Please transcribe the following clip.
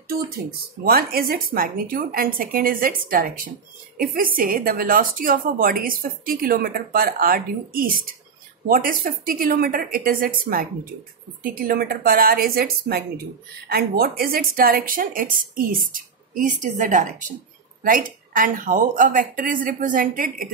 Two things. One is its magnitude and second is its direction. If we say the velocity of a body is 50 km per hour due east. What is 50 km? It is its magnitude. 50 km per hour is its magnitude. And what is its direction? It's east. East is the direction, right? And how a vector is represented? It